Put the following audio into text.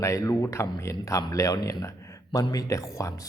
ไหนรู้ธรรมเห็นธรรมแล้วเนี่ยนะมันมีแต่ความ